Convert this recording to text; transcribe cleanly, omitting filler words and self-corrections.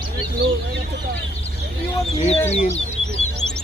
18.